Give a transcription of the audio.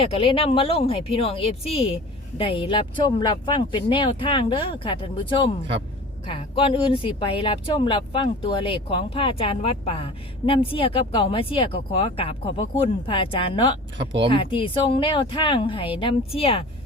ก็เลยนำมาลงให้พี่น้อง FC ได้รับชมรับฟังเป็นแนวทางเด้อค่ะท่านผู้ชม ครับ ค่ะ ก่อนอื่นสิไปรับชมรับฟังตัวเลขของพระอาจารย์วัดป่าน้ำเชียกับเก่ามาเชียก็ขอกราบขอบพระคุณพระอาจารย์เนาะ ครับผม ค่ะที่ส่งแนวทางให้น้ำเชีย